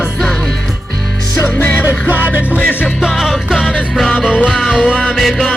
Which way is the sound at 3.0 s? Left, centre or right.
Centre.